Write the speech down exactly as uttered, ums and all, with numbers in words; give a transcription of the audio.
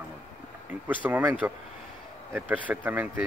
In questo momento è perfettamente